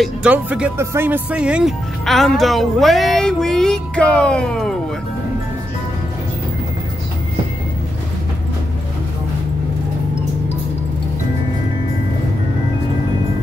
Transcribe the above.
Don't forget the famous saying, and away we go!